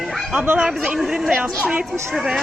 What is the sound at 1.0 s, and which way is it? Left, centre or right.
Speech, centre.